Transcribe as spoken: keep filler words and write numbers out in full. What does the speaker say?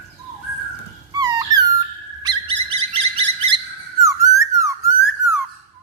(no speech)